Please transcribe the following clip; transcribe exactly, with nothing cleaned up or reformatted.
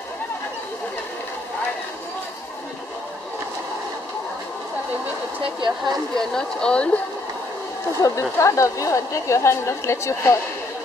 Telling me to take your hand, you're not old. I will be proud of you and take your hand, don't let you fall.